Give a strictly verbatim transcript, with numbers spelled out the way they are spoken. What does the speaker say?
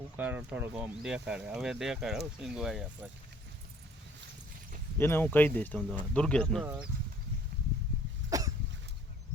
ઉકાળો થોડોક આમ દેખાડે, હવે દેખાડે હો સિંગો આયા પછી. એને હું કહી દઈશ તમને, દુર્ગેશને.